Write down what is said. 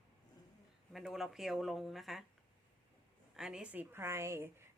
มันดูเราเพียวลงนะคะ อันนี้สีไพร